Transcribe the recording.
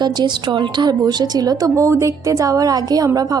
যে স্টলটা বসেছিল, তো বউ দেখতে যাওয়ার আগে আমরা।